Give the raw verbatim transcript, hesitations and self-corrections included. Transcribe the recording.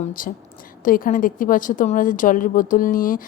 কমছে। তো এখানে দেখতে পাচ্ছ তোমরা যে জলের বোতল নিয়ে।